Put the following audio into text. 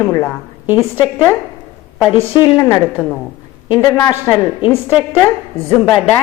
ഉള്ള ഇൻസ്ട്രക്ടർ പരിശീലനം നടത്തുന്നു. International instructor Zumba.